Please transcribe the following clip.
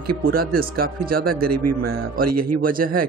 कि पूरा देश काफी ज्यादा गरीबी में है और यही वजह है।